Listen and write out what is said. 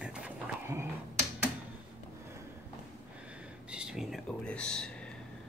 At Ford Hall. This used to be an Otis.